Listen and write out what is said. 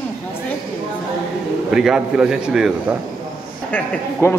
Com certeza. Obrigado pela gentileza, tá? Como